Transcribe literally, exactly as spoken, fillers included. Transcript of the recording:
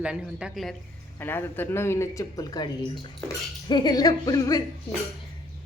नेऊन टाकल्यात आणि आता तर नवीनच चप्पल काढली, लपून बसली.